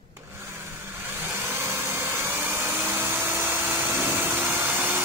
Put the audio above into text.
(no speech)